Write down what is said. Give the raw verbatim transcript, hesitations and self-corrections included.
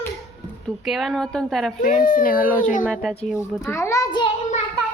તું કહેવાનો હતો ને તારા ફ્રેન્ડ્સને હલો જય માતાજી એવું બધું. હાલો જય માતા.